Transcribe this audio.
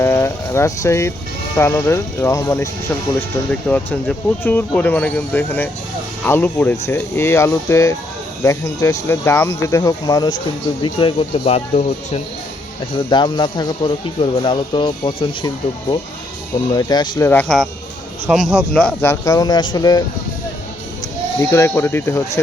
রাজশাহীর তানোরের Rahman special cold storage দেখতে পাচ্ছেন যে প্রচুর পরিমাণে কিন্তু এখানে আলু পড়েছে। এই আলুতে দেখেন যে আসলে দাম যেটা হোক মানুষ কিন্তু বিক্রয় করতে বাধ্য হচ্ছেন। আসলে দাম না থাকার পরও কী করবেন, আলু তো পচনশীল দ্রব্য পণ্য, এটা আসলে রাখা সম্ভব না, যার কারণে আসলে বিক্রয় করে দিতে হচ্ছে।